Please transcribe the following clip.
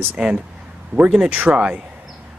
And we're going to try.